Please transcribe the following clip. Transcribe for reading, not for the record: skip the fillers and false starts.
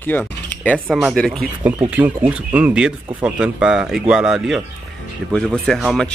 Aqui, ó. Essa madeira aqui ficou um pouquinho curto, um dedo ficou faltando pra igualar ali, ó. Depois eu vou serrar uma